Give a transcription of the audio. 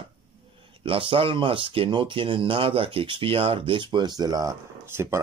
Las almas que no tienen nada que expiar después de la separación.